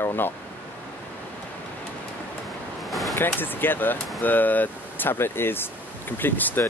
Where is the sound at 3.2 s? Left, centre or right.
Left.